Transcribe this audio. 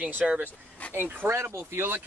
Service. Incredible fuel.